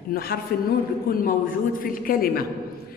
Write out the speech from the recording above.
إنه حرف النون بيكون موجود في الكلمة.